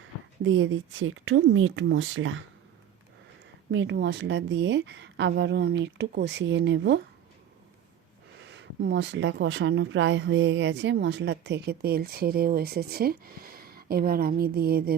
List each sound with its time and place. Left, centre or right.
0.4 s speech: right
3.7 s speech: right
8.4 s speech: right